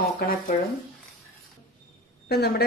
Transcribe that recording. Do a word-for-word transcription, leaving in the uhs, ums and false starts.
നോക്കണം എപ്പോഴും. ഇപ്പം നമ്മുടെ